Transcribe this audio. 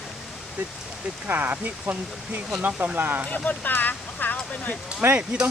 ติดขาพี่คนนอกตำรา พี่คนตาเอาขาออกไปหน่อย ไม่พี่ต้อง